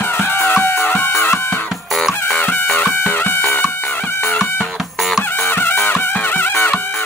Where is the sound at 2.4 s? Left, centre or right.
Left.